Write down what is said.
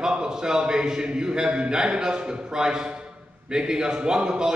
Cup of salvation, you have united us with Christ, making us one with all.